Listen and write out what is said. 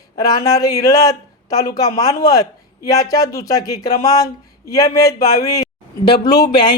राहणार इरळद, तालुका मानवत याच्या दुचाकी क्रमांक MH 22 W 82.